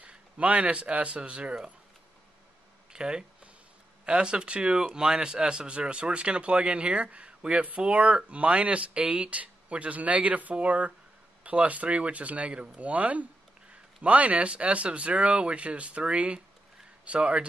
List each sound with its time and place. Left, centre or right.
0.0 s speech: right
2.9 s speech: right